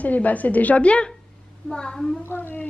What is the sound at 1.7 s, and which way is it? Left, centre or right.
Speech, centre.